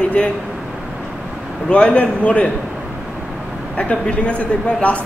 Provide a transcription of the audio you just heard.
এই যে রয়্যালের মোড়ের একটা বিল্ডিং আছে দেখবা। রাস্তা।